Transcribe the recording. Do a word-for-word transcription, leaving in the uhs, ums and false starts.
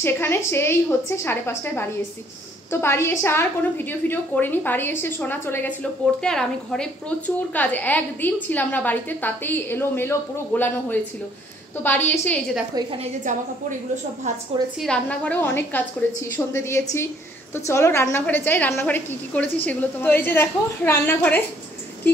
সেখানে সেই হচ্ছে সাড়ে পাঁচটায় বাড়ি এসেছি। তো বাড়ি এসে আর কোনো ভিডিও ফিডিও করিনি। বাড়ি এসে সোনা চলে গেছিলো পড়তে, আর আমি ঘরে প্রচুর কাজ, একদিন ছিলাম না বাড়িতে, তাতেই এলো মেলো পুরো গোলানো হয়েছিল। তো বাড়ি এসে এই যে দেখো এখানে এই যে জামা কাপড় এগুলো সব ভাঁজ করেছি, রান্নাঘরেও অনেক কাজ করেছি, সন্ধে দিয়েছি। তো চলো রান্নাঘরে যাই, রান্নাঘরে কি কি করেছি সেগুলো তোমার। তো এই যে দেখো রান্নাঘরে কি।